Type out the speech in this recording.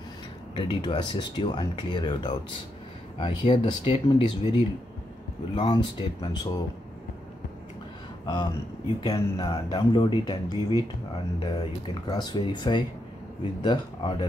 Ready to assist you and clear your doubts. Here the statement is very long statement, so you can download it and view it, and you can cross verify with the order.